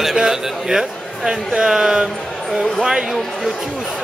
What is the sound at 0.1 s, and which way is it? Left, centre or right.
Speech, centre.